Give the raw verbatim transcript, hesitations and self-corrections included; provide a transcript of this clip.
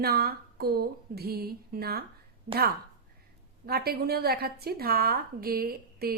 না কো ধি না ধা। গাঁটে গুনেও দেখাচ্ছি, ধা গে তে।